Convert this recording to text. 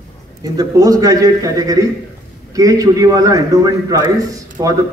In the postgraduate category, K. Churiwala Endowment Prize for the